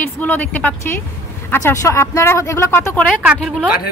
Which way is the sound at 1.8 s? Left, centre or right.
Left.